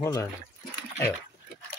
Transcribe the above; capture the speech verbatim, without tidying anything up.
Enrolando. Aí, ó.